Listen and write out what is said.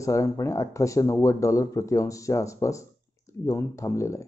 साधारणपणे $1890 प्रति औंसच्या आसपास येऊन थांबलेला आहे.